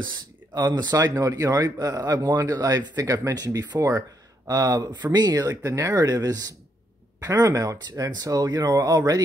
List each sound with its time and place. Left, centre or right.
0.6 s speech: right
1.1 s speech: right
4.5 s speech: right
5.6 s speech: right
5.9 s speech: right
7.2 s speech: right
8.1 s speech: right